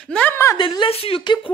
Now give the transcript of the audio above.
Na man dey lace you, you keep.